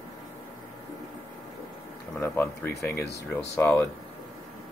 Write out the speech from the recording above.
Coming up on three fingers, real solid.